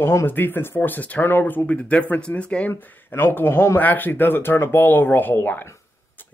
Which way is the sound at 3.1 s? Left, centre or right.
Left.